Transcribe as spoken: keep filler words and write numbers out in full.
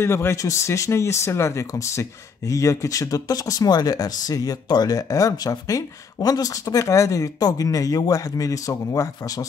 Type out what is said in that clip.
الا بغيتو C، شنو هي C؟ الله يرضيكم، C هي كتشدو ال tau تقسموها على R، C هي tau على R، متفقين؟ وغندوز تطبيق عادي. Tau قلنا هي واحد milliseconde، واحد في عشرة.